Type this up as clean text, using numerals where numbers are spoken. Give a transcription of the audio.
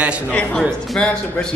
Smashing on rip. Smashing, bro. She